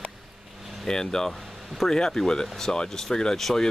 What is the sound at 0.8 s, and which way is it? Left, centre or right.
Speech, left.